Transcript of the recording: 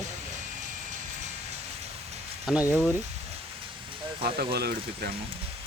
అన్న, ఏ ఊరు? పాత గోలవిడిపి గ్రామం.